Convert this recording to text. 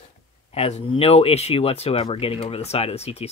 Has no issue whatsoever getting over the side of the CT.